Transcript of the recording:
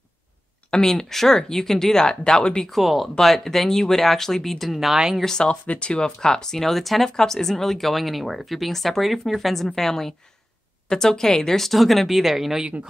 I mean, sure, you can do that. That would be cool. But then you would actually be denying yourself the Two of Cups. You know, the Ten of Cups isn't really going anywhere. If you're being separated from your friends and family, that's okay. They're still going to be there. You know, you can